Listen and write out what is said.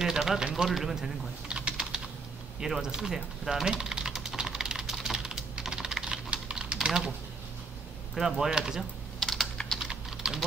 에다가 멤버를 넣으면 되는 거예요. 얘를 먼저 쓰세요. 그 다음에 이렇게 하고, 그 다음 뭐 해야 되죠? 멤버.